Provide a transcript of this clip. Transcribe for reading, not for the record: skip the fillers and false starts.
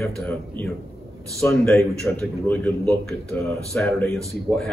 Have to, Sunday we try to take a really good look at Saturday and see what happened.